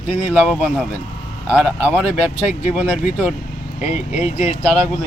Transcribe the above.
তিনি লাভবান হবেন। আর আমার এই ব্যবসায়িক জীবনের ভিতর এই যে চারাগুলি।